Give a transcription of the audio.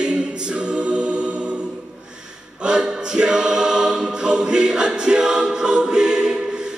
Chu a thiangtho hi, a thiangtho hi.